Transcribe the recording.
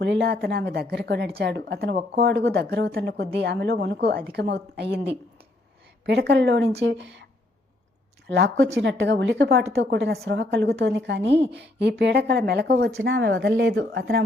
పులిలా అతను ఆమె దగ్గరకు నడిచాడు. అతను ఒక్కో అడుగు దగ్గరవుతున్న కొద్దీ ఆమెలో వణుకు అధికం అయ్యింది. పీడకలలో నుంచి లాక్కొచ్చినట్టుగా ఉలికిపాటుతో కూడిన స్పృహ కలుగుతోంది. కానీ ఈ పీడకల మెలకువ వచ్చినా ఆమె వదల్లేదు. అతను.